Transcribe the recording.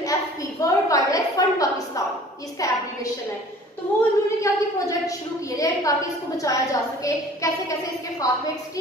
WFP, World Wildlife Fund Pakistan, इसका abbreviation है। तो वो उन्होंने क्या किया, प्रोजेक्ट शुरू किए ताकि इसको बचाया जा सके, कैसे कैसे इसके खात्मे।